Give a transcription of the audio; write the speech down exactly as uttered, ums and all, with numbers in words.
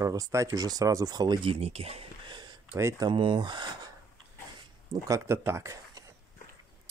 Прорастать уже сразу в холодильнике. Поэтому, ну, как-то так.